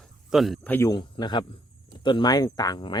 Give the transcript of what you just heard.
ต้นพยุงนะครับ ต้นไม้ต่างๆไม้